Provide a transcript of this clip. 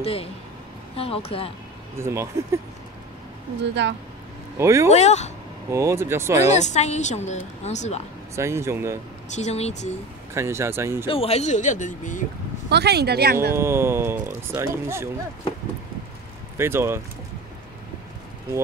对，它好可爱。这是什么？不知道。哦呦！哎呦！哦，这比较帅哦。那个三英雄的，好像是吧？三英雄的，其中一只。看一下三英雄。我还是有亮的，你没有。我要看你的亮的。哦，三英雄飞走了。